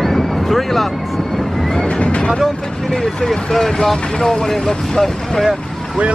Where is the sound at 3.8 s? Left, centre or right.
Centre.